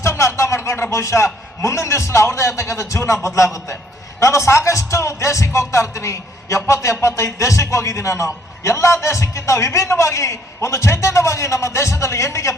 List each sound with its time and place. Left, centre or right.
0.0 s a man's voice: left